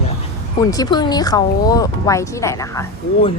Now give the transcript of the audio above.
หุ่นขี้ผึ้งนี่เขาไว้ที่ไหนนะคะ โอ้ย